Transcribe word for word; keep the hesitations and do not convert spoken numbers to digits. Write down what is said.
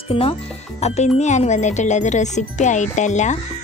അപ്പോൾ ഇന്ന് ഞാൻ വന്നിട്ടുള്ളത് റെസിപ്പി ആയിട്ടല്ല.